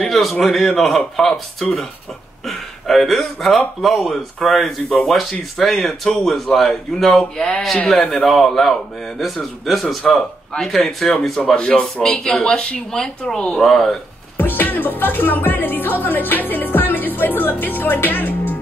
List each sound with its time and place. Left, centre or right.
0.0 s a man's voice: centre
11.5 s speech: centre
14.3 s music: left